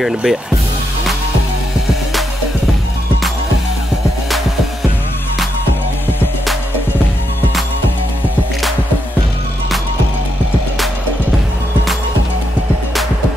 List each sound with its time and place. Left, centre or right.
0.0 s speech: centre